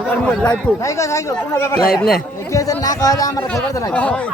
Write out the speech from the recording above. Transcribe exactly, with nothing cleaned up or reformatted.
Live নে। না কয় আমার খবর।